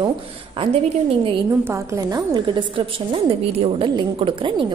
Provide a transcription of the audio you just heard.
அந்த வீடியோ நீங்கள் இன்னும் பார்க்கலன்னா உங்களுக்கு டிஸ்கிரிப்ஷனில் அந்த வீடியோவோட லிங்க் கொடுக்குறேன், நீங்கள்.